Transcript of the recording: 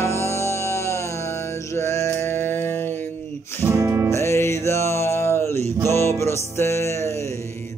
Ej, da li dobro ste?